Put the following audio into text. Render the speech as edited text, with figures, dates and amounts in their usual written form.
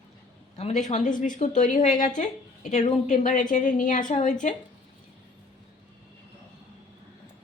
আমাদের সন্দেশ বিস্কুট তৈরি হয়ে গেছে। এটা রুম টেম্পারেচারে নিয়ে আসা হয়েছে।